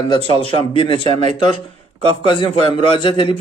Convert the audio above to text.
Çalışan bir neçə əməkdaş Qafqazinfoya müraciət ediblər.